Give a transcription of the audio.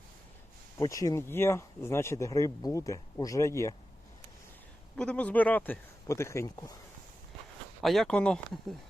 Почин є, значить, гриб буде, уже є. Будемо збирати потихеньку. А як воно?